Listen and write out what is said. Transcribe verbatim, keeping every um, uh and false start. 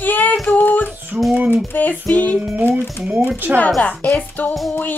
Sun, decir son mu- muchas. Nada. Estoy.